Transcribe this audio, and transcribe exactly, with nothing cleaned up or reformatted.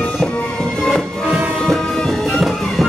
(no speech)